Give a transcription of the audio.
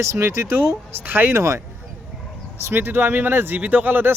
স্মৃতিটো স্থায়ী নহয়। স্মৃতিটো আমি মানে জীৱিত কালতে।